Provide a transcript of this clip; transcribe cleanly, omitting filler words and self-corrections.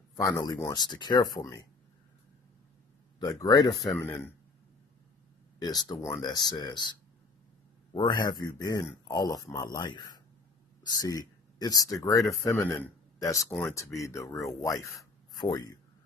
Finally wants to care for me. The greater feminine is the one that says, where have you been all of my life? See, it's the greater feminine that's going to be the real wife for you.